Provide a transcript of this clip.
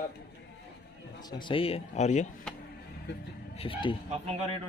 अच्छा, सही है। और ये 50।